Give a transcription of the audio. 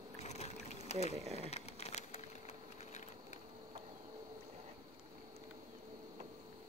There they are.